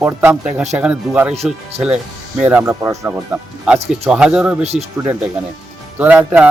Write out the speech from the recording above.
পড়তাম, সেখানে 200-250 ছেলে মেয়েরা আমরা পড়াশোনা করতাম। আজকে 6000-এরও বেশি স্টুডেন্ট এখানে। তোরা একটা।